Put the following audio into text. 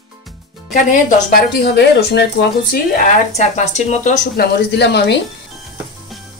এখানে 10-12টি হবে রসুনের কোয়া কুচি আর 4-5টির মতো শুকনা মরিচ দিলাম আমি।